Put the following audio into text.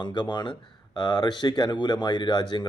അംഗമാണ്. റഷ്യയ്ക്ക് അനുകൂലമായ ഇരു രാജ്യങ്ങൾ.